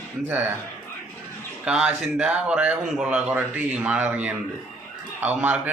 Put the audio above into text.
മനസ്സിലായ? കാശിന്റെ കുറേ ഹുങ്കുള്ള കുറേ ടീമാണ് ഇറങ്ങിയിട്ടുണ്ട്. അവന്മാർക്ക്.